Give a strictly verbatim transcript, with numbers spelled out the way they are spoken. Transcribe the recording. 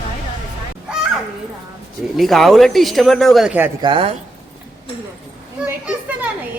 నీకు ఆవులంటే ఇష్టం అన్నావు కదా ఖ్యాతిక. నేను పెట్టిస్తానా?